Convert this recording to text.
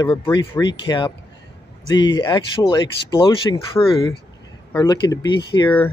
A brief recap. The actual Xplosion crew are looking to be here